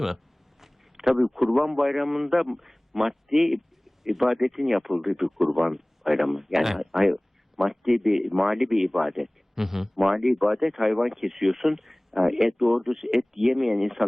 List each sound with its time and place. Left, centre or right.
0.6 s a man's voice: centre